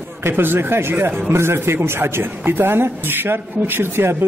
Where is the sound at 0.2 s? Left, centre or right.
Right.